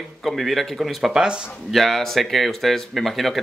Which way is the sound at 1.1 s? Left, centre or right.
Centre.